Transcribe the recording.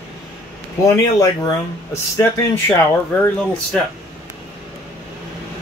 Plenty of legroom, a step-in shower, very little step.